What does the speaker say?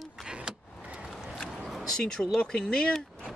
Central locking there.